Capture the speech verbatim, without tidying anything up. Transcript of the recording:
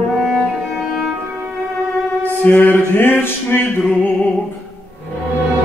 Сердечный друг.